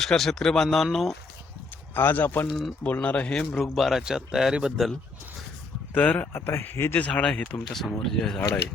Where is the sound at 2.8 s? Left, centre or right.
Left.